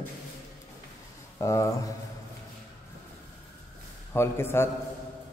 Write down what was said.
Hall के साथ।